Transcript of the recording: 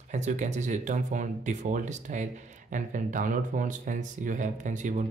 Friends, you can see system font, default style, and then download fonts. Friends, you have friends you want.